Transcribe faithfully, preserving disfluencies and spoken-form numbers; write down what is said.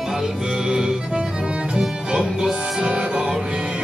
Malmö. Kom gossar var ni.